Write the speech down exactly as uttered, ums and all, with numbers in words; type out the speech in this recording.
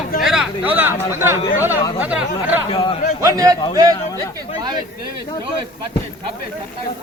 तेरह, चौदह, पंद्रह, सोलह, सत्रह, अठारह, उन्नीस, बीस, इक्कीस, बाईस, तेईस, चौबीस, पच्चीस, छब्बीस, सत्ताईस.